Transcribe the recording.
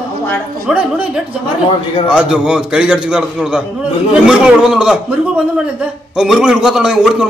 ನೋಡ ನೋಡ ಲೇಟ್ ಜಮಾರ. ಅದು ಕೈಗೆ ಜಿಗ್ದಾಡ್ತದ ನೋಡ್ದ. ಮರಿಗಳು ಹೊಡ್ಕೊಂಡ್ ನೋಡ್ದ. ಮರಿಗಳು ಬಂದು ನೋಡಿದ್ದ. ಅವ್ ಮರಿಗಳು ಹಿಡ್ಕೊತ ನೋಡ, ಓಡ್ತ.